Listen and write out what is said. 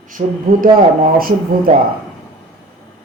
সভ্যতা না অসভ্যতা?